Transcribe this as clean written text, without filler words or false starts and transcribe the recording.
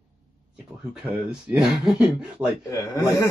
yeah, but who cares? You know what I mean? Like,